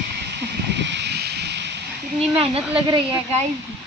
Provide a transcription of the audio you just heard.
कितनी मेहनत लग रही है गाइस।